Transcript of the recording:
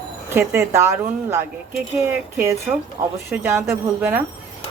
খেতে দারুণ লাগে। কে কে খেয়েছো অবশ্যই জানাতে ভুলবে না।